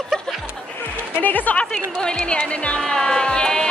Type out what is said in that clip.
Hindi, gusto kasi bumili ni ano ng